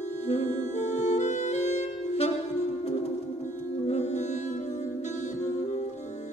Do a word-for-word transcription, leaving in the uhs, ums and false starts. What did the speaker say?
(no speech)